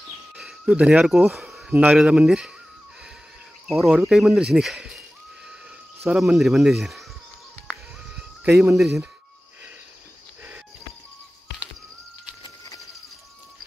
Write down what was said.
यो धनियार को नागराजा मंदिर और भी कई मंदिर छन, सारा मंदिर मंदिर छन, कई मंदिर छन।